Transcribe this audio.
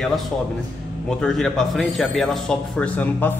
Ela sobe, né? O motor gira para frente e a biela sobe forçando para